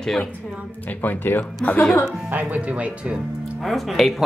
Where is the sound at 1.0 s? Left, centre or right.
Left.